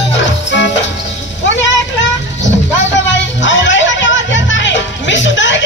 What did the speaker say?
कोणी ऐकलं? काय गं बाई? अहो बाई, आवाज येत आहे. मी सुद्धा.